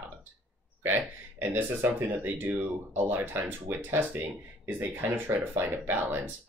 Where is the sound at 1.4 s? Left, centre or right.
Right.